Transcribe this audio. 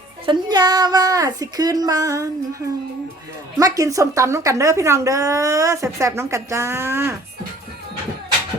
สัญญาว่าสิคืนบ้านเฮา มากินส้มตำน้ำกันเด้อพี่น้องเด้อแซ่บๆน้ำกันจ้า